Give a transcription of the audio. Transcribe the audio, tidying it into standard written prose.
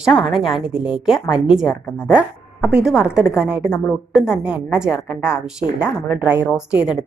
ശേഷമാണ് ഞാനിതിലേക്ക് മല്ലി ചേർക്കുന്നത്. അപ്പോൾ ഇത് വറുത്തെടുക്കാനായിട്ട് നമ്മൾ ഒട്ടും തന്നെ എണ്ണ ചേർക്കേണ്ട ആവശ്യമില്ല. നമ്മൾ ഡ്രൈ റോസ്റ്റ് ചെയ്തെടുത്ത